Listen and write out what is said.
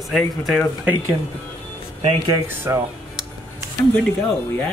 Eggs, potatoes, bacon, pancakes, so I'm good to go, yeah?